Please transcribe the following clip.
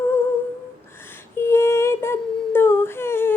ಏನನ್ನು.